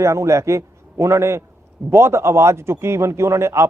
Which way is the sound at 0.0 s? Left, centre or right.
Right.